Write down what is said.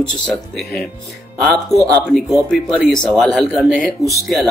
सकते हैं। आपको अपनी कॉपी पर ये सवाल हल करने हैं। उसके अलावा।